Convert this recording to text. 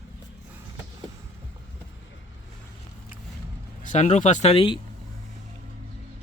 Sun roof వస్తుంది.